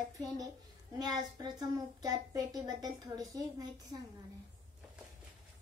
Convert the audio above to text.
फेंडे. मी आज प्रथम उपचार पेटीबद्दल थोडीशी माहिती सांगणार आहे.